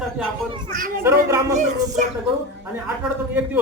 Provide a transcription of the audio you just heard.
आपण सर्व ग्रामस्थ मिळून प्रयत्न करू आणि आठवड्यातून एक दिवस.